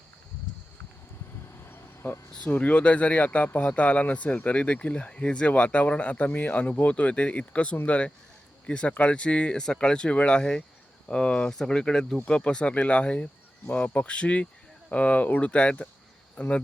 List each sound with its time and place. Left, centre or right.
1.6 s vehicle: left
2.5 s speech: left